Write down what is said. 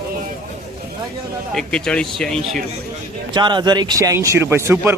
4180 रुपये, 4180 रुपये सुपर.